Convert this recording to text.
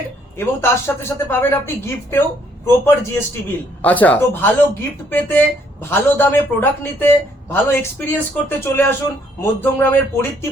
এবং তার সাথে সাথে পাবেন আপনি গিফটেও proper GST bill. আচ্ছা। তো ভালো গিফট পেতে, ভালো দামে প্রোডাক্ট নিতে, ভালো এক্সপিরিয়েন্স করতে চলে আসুন মধ্যমগ্রামের পরিত্তি।